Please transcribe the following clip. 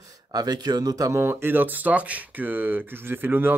Avec notamment Eddard Stark, que je vous ai fait l'honneur.